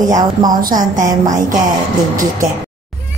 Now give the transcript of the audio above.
有網上訂位嘅連結嘅。